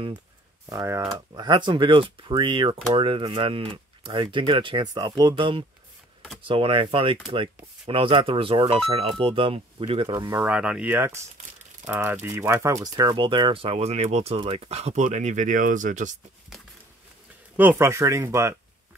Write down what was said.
I had some videos pre-recorded and then I didn't get a chance to upload them. So when I finally, like, when I was at the resort, I was trying to upload them. We do get the Miraidon EX. The Wi-Fi was terrible there, so I wasn't able to, like, upload any videos. It just a little frustrating, but